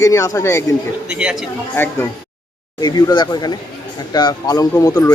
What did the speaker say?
নিয়ে আসা যায় একদিনকে। দেখে যাচ্ছি। একদম। এই ভিউটা দেখো, এখানে একটা পালঙ্ক মতন।